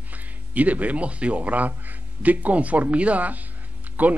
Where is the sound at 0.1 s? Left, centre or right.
Right.